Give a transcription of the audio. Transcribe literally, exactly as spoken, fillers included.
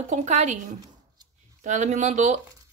Com carinho. Então, ela me mandou